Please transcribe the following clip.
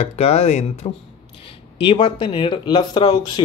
Acá adentro y va a tener las traducciones.